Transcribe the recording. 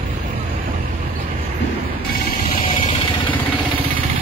(no speech)